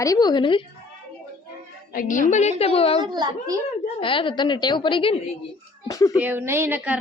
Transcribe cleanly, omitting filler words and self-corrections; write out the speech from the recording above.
સારી બહુ છે નથી આ ગિમ્બલ એક તો બહુ આવું. લાગતી. હા, તો તને ટેવ પડી ગઈ ને. ટેવ નહીં, નકર.